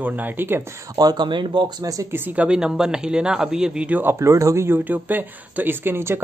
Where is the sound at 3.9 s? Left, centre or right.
Right.